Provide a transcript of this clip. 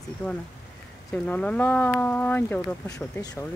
Txiv duaj no, xyoo no loj loj ncau rau puag saum tej saud li.